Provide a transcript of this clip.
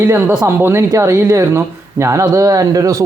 എന്താ സംഭവം എന്ന് എനിക്കറിയില്ലായിരുന്നു. ഞാനത് എന്റെ ഒരു